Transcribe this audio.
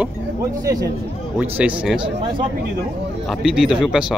8.600. 8.600. Mas só a pedida, viu? A pedida, viu, pessoal?